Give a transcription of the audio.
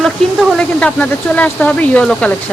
কিনতে হলে কিন্তু আপনাদের চলে আসতে হবে ইয়েলো কালেকশন।